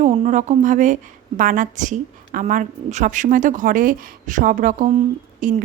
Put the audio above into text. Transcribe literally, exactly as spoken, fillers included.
অন্যরকমভাবে বানাচ্ছি। আমার সবসময় তো ঘরে সব রকম।